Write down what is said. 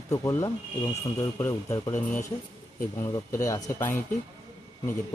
করলাম এবং সুন্দর করে উদ্ধার করে নিয়ে এসে এই বন দপ্তরে আছে প্রাণীটি নিজের।